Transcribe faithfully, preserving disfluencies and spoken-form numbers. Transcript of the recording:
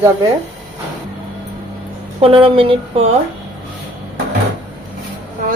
যাবে। পনেরো মিনিট পর।